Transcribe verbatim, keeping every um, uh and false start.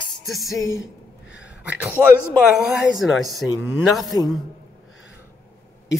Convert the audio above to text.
Ecstasy. I close my eyes and I see nothing. If